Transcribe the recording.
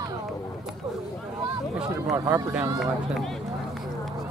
I should have brought Harper down to watch that.